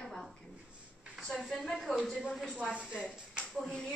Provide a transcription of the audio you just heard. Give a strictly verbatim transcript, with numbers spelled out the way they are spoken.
Welcome. So Finn McCool did what his wife bid, for he knew.